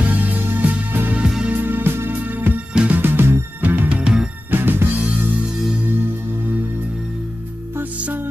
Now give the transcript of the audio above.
不相。